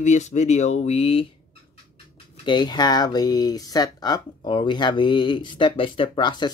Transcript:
Previous video, we have a setup, or we have a step-by-step process.